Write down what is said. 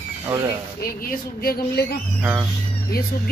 और एक ये सूख गया गमले का। हाँ। ये सूख।